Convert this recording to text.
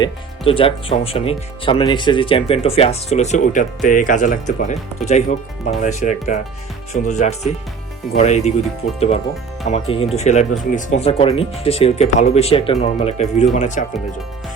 তো যাক, সমস্যা নেই, সামনে নেক্সট যে চ্যাম্পিয়ন ট্রফি আসতে চলেছে ওইটাতে কাজে লাগতে পারে। তো যাই হোক, বাংলাদেশের একটা সুন্দর জার্সি ঘরে এদিক ওদিক পড়তে পারবো। আমাকে কিন্তু শেল অ্যাডভান্স কোনো স্পন্সর করেনি, শেলকে ভালোবেসে একটা নর্মাল একটা ভিডিও বানাচ্ছে আপনাদের জন্য।